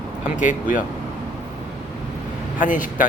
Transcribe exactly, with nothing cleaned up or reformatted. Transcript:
함께 했고요. 한인식당.